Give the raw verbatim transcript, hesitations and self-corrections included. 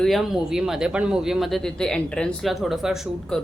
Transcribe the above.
मूवीमध्ये, पण मूवीमध्ये तिथे एंट्रन्सला थोडंफार शूट करू.